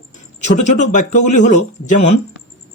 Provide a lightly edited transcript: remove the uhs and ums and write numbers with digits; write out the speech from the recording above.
ছোট ছোট বাক্যগুলি হলো যেমন,